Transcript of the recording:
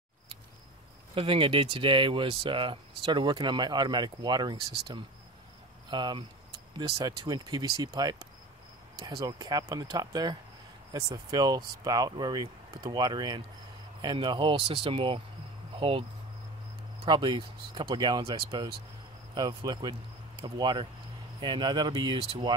The other thing I did today was started working on my automatic watering system. This 2-inch PVC pipe has a little cap on the top there. That's the fill spout where we put the water in. And the whole system will hold probably a couple of gallons, I suppose, of liquid, of water. And that'll be used to water.